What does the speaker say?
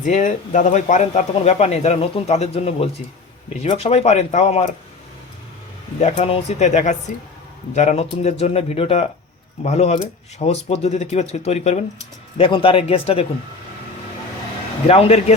যে দাদাভাই পারেন তার তো কোনো ব্যাপার নেই, যারা নতুন তাদের জন্য বলছি। বেশিরভাগ সবাই পারেন, তাও আমার দেখানো উচিত, তাই দেখাচ্ছি। যারা নতুনদের জন্য ভিডিওটা ভালো হবে, সহজ পদ্ধতিতে কীভাবে তৈরি করবেন। দেখুন তার গেসটা দেখুন, গ্রাউন্ডের গেস।